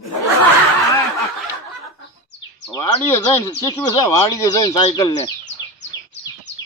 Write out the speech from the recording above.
વાડીએ જઈને શીખવી છે, વાડીએ જઈને સાયકલ ને.